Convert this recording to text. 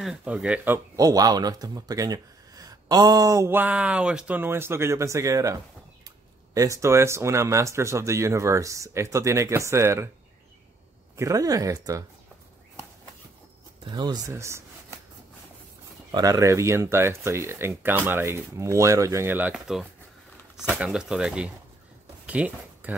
Ok. Oh, wow, no, esto es más pequeño. Oh, wow, esto no es lo que yo pensé que era. Esto es una Masters of the Universe. Esto tiene que ser. ¿Qué rayo es esto? The hell is this? Ahora revienta esto en cámara y muero yo en el acto sacando esto de aquí. ¿Qué?